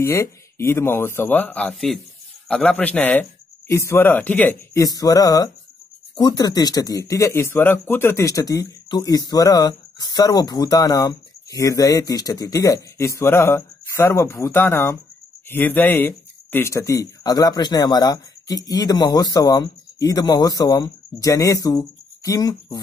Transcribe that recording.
ये ईद महोत्सव आसीत्। अगला प्रश्न है ईश्वर, ठीक है, ईश्वर कुत्र तिष्ठति? ठीक है, ईश्वर कुत्र तिष्ठति? तो ईश्वर सर्वभूतानां हृदये तिष्ठति। ठीक है, ईश्वर सर्वभूतानां हृदये तिष्ठति। अगला प्रश्न है हमारा कि ईद महोत्सवम जनेषु किम